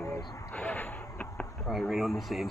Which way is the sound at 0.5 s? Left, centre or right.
Left.